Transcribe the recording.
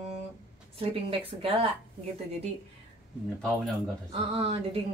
sleeping bag segala gitu. Jadi Baunya enggak ada. Jadi.